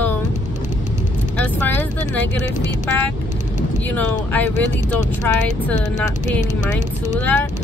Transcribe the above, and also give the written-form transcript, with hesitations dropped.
As far as the negative feedback, you know, I really don't try to not pay any mind to that.